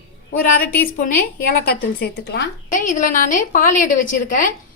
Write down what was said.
ஒரு அரை டீஸ்பூனு ஏலக்காய் தூள் சேர்த்துக்கலாம். இதில் நான் பால் ஏடு வச்சுருக்கேன்.